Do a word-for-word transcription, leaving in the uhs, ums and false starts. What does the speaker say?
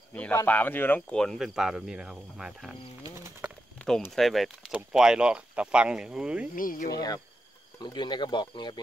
นี่ละปลามันอยู่น้ำโกนเป็นปลาแบบนี้นะครับผมมาทาน ต้มใส่ใบสมปอยเลาะตะฟังนี่เฮ้ย มีอยู่ นี่ครับ มันอยู่ในกระบอกนี่ครับ